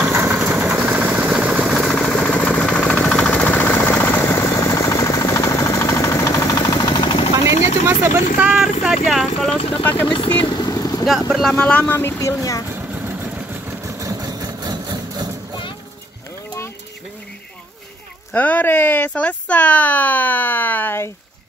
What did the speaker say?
Panennya cuma sebentar saja. Kalau sudah pakai mesin, nggak berlama-lama mipilnya. Hore, selesai.